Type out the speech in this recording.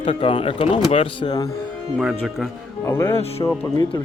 Така економ-версія Magic. Але що помітив,